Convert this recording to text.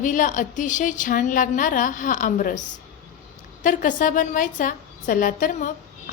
चवीला अतिशय छान लागणारा हा आमरस तर कसा बनवायचा, चला तर मग.